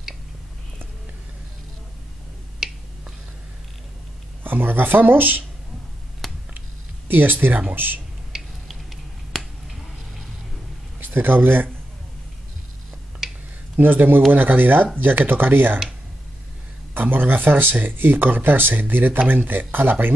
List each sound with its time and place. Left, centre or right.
2.6 s finger snapping: centre
4.4 s speech: right
6.2 s a sound: centre
7.1 s speech: right
9.3 s finger snapping: centre
11.0 s a man's voice: right
13.7 s speech: right
16.9 s speech: right